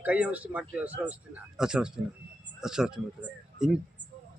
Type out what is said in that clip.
ಕೈ ಔಷಧಿ ಮಾಡ್ತೀವಿ, ಹಸಿರು ಔಷಧಿನ. ಹಸಿರು ಔಷಧಿನ, ಹಸಿರು ಔಷಧಿ ಮಾಡ್ತೀರಾ. ಇನ್ನು.